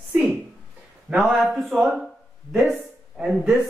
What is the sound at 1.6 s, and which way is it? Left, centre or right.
Speech, centre.